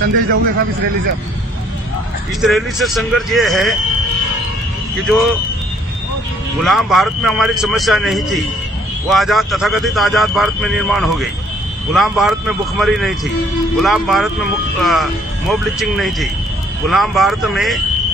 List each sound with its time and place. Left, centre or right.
0.0 s speech: right
2.4 s a man's voice: centre
6.6 s a man's voice: centre